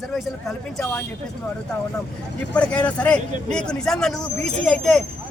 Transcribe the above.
రిజర్వేషన్లు కల్పించావా అని చెప్పేసి మేము అడుగుతా ఉన్నాం. ఇప్పటికైనా సరే నీకు నిజంగా నువ్వు బీసీ అయితే